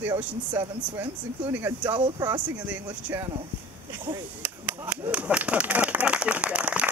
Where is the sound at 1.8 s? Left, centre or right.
Right.